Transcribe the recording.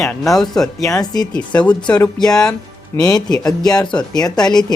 983થી 1400 રૂપિયા, મેથી 1143થી.